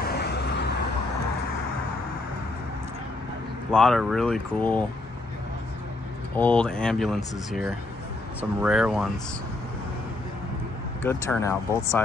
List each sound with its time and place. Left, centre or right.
0.0 s vehicle: left
3.7 s speech: centre
6.3 s speech: centre
8.4 s speech: centre
11.0 s speech: centre